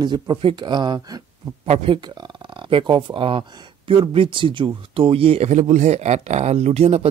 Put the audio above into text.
Perfect pack of pure breed Shih Tzu. तो ये available है एट लुधियाना।